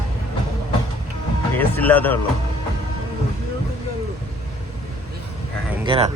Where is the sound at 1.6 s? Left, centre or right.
Centre.